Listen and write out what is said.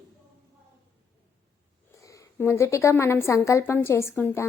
మొదటిగా మనం సంకల్పం చేసుకుంటాం.